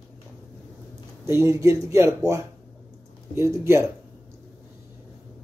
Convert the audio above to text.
Then you need to get it together, boy. Get it together.